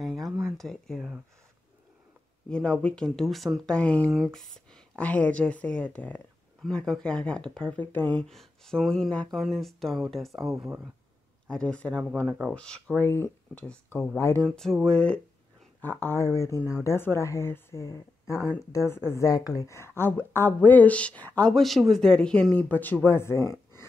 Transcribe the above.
I wonder if, you know, we can do some things. I had just said that. I'm like, okay, I got the perfect thing. Soon he knock on this door, that's over. I just said I'm going to go straight, just go right into it. I already know. That's what I had said. That's exactly. I wish you was there to hear me, but you wasn't.